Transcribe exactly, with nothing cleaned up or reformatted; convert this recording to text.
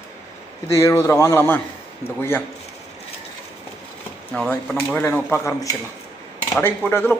இது எழுபது ரூபா வாங்கலாமா இந்த கொய்யா? அவ்வளோதான். இப்போ நம்ம வேலையை நம்ம பார்க்க ஆரம்பிச்சிடலாம். கடைக்கு போய்ட்டு அதில்.